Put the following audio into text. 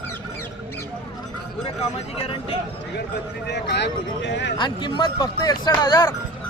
पुरे कामाची गॅरंटी आणि किंमत फक्त 61,000.